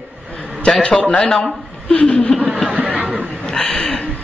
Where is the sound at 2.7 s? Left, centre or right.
Right.